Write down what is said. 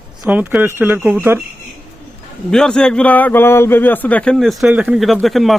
চমৎকার স্টাইলের কবুতর। ভিউয়ার্স, এক জোড়া গলালাল বেবি আছে, দেখেন স্টাইল দেখেন, গেটআপ দেখেন।